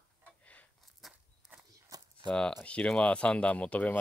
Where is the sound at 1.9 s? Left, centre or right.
Right.